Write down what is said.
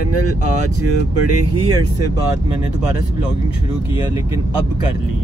आज बड़े ही अरसे बाद मैंने दोबारा से व्लॉगिंग शुरू किया, लेकिन अब कर ली।